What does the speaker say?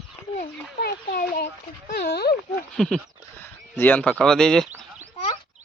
જીયાન પકડવા દેજે.